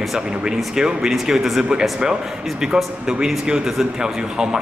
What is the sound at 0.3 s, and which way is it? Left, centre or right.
Speech, centre.